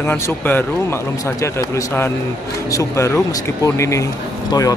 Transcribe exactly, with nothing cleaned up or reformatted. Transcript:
Dengan Subaru, maklum saja ada tulisan Subaru meskipun ini Toyota.